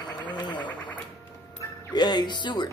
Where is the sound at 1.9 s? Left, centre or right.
Left.